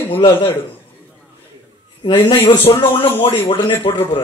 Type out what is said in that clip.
முள்ளால் தான் எடுக்கணும். நான் என்ன இவர் சொன்ன உடனே மோடி உடனே போட்டு போறார்.